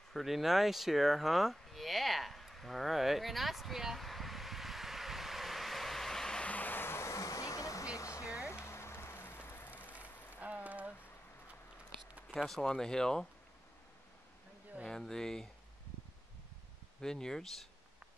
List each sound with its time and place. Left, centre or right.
0.1 s a sound: centre
6.5 s vehicle: left
7.2 s music: left
8.5 s rain on surface: left
10.3 s a sound: right
12.4 s speech: centre
14.9 s speech: centre
17.0 s speech: centre